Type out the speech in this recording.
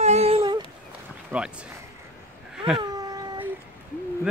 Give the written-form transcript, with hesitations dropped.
Right.